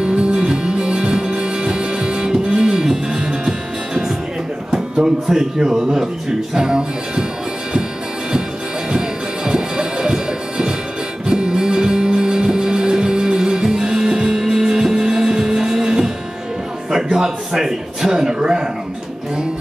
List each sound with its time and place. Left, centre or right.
0.0 s music: right
4.6 s speech: centre
6.5 s music: centre
8.9 s music: centre
16.9 s a man's voice: centre